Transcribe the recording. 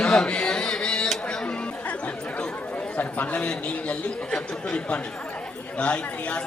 చుట్టూ సరే పండ్ల మీద నీళ్ళు చల్లి ఒకసారి చుట్టూ తిప్పండి. గాయత్రియా.